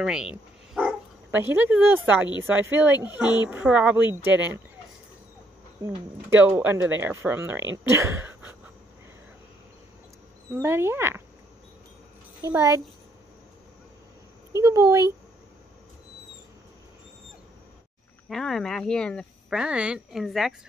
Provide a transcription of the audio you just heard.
Rain. But he looks a little soggy, so I feel like he probably didn't go under there from the rain. But yeah. Hey, bud. You good boy. Now I'm out here in the front, and Zach's